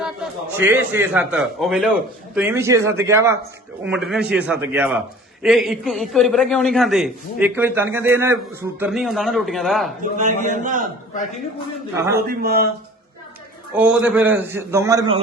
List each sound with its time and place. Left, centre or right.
0.0 s a man's voice: centre
10.0 s a man's voice: centre
12.3 s a man's voice: right
13.7 s a man's voice: centre